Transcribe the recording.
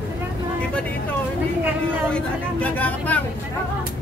Iba dito, hindi gagapang.